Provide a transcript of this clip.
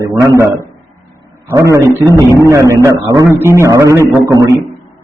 உணர்ந்தால், அவர்கள் அதை திரும்ப எண்ணினார்கள் என்றால் அவர்கள் தீமை அவர்களே போக்க முடியும்.